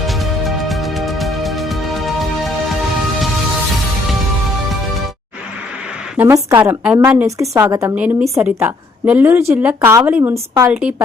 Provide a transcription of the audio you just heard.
నమస్కారం, MR news కి స్వాగతం. నేను మీ సరిత. నెల్లూరు జిల్లా కావలి మున్సిపాలిటీ.